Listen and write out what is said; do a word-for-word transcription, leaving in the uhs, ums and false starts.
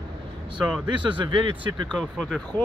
So this is a very typical for the whole.